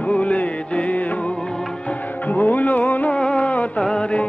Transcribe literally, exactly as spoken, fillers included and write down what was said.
ভুলে যেও, ভুলো না তারে।